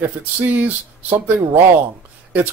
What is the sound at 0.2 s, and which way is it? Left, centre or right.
Speech, right.